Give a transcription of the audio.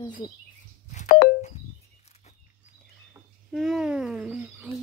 Nu.